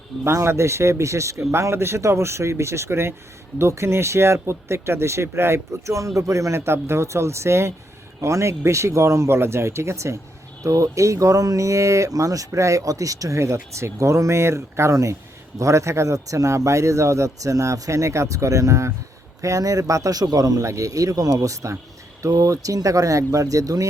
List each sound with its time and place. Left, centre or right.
0.3 s a man's voice: right